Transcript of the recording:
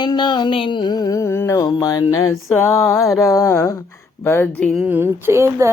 నిన్ను మనసారా భజించెద.